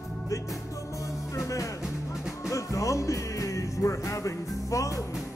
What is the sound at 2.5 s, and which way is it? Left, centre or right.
Music, left.